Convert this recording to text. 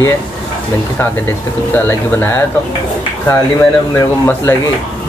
ये मैंने खा के देखते कुछ अलग ही बनाया, तो खा ली मैंने, मेरे को मस्त लगी।